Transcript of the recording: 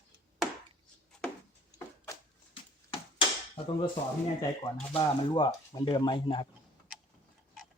เราต้องทดสอบให้แน่ใจก่อนนะครับ ว่ามันรั่วเหมือนเดิมไหมนะครับ